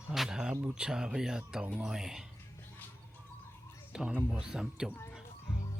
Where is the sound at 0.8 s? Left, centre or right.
Centre.